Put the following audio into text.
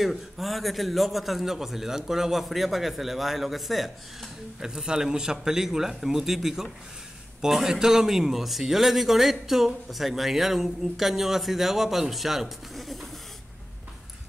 Ah, que este loco está haciendo cosas. Y le dan con agua fría para que se le baje lo que sea. Eso sale en muchas películas, es muy típico. Pues esto es lo mismo. Si yo le doy con esto, o sea, imaginar un cañón así de agua para duchar.